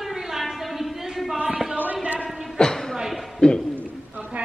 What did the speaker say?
Relax. Now when you feel your body going, that's when you press your right. Okay?